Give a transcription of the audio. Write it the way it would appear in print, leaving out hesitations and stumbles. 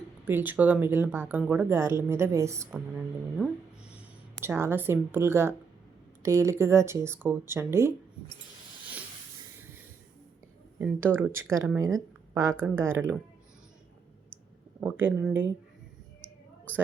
పీల్చుకోగా మిగిలిన పాకం కూడా గారెల మీద వేసుకున్నానండి నేను. చాలా సింపుల్గా తేలికగా చేసుకోవచ్చండి. ఎంతో రుచికరమైన పాకం గారెలు. ఓకేనండి.